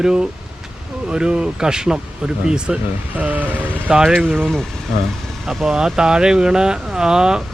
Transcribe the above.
ഒരു കഷ്ണം, ഒരു പീസ് താഴെ വീണു. അപ്പോൾ ആ താഴെ വീണ ആ